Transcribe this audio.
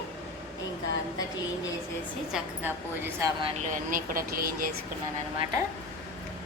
ఇంకా అంతా క్లీన్ చేసేసి చక్కగా పూజ సామాన్లు అన్నీ కూడా క్లీన్ చేసుకున్నాను అనమాట.